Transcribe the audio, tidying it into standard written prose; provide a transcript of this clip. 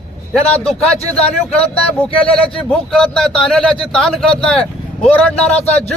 यांना दुःखाची जाणीव कळत नाही, भुकेलेल्याची भूक कळत नाही, तानेल्याची ताण कळत नाही, ओरडणाराचा जीव.